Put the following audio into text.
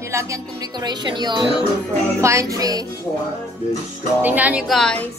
Nilagyan kong decoration yung pine tree. Tingnan niyo, guys.